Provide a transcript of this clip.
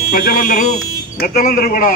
ప్రజలందరూ, పెద్దలందరూ కూడా.